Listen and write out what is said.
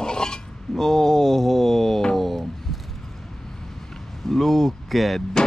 Oh, look at